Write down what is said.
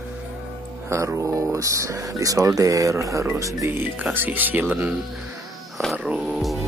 Harus disolder, harus dikasih sealant, harus.